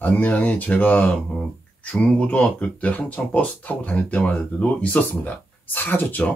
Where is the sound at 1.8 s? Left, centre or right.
Centre.